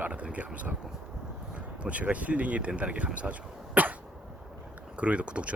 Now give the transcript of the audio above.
알아듣는 게 감사하고 또 제가 힐링이 된다는 게 감사하죠. 그럼에도 구독자.